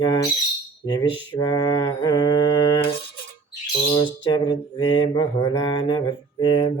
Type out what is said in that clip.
निविश्वा ओश्च पृथ्वी बहुलानवद्वे।